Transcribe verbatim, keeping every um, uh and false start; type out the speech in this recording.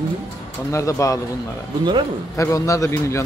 Onlar da bağlı bunlara. Bunlara mı? Tabii onlar da bir milyon.